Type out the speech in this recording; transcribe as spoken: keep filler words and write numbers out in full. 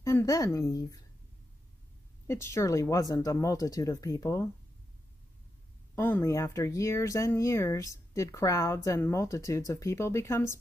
and then Eve. It surely wasn't a multitude of people. Only after years and years did crowds and multitudes of people become